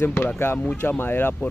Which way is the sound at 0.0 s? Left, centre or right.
Left.